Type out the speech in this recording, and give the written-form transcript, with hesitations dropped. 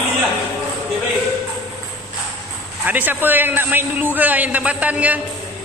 Ada siapa yang nak main dulu ke? Yang tempatan ke?